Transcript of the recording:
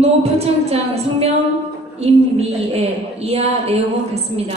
표창장 성명 임미애 이하 내용은 같습니다.